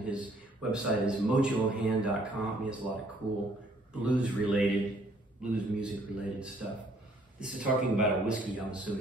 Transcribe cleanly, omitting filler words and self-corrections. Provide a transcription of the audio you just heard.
His website is mojohand.com. He has a lot of cool blues music related stuff. This is talking about a whiskey, I'm assuming.